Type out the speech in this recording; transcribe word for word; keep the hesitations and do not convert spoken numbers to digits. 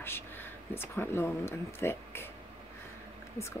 And it's quite long and thick. It's got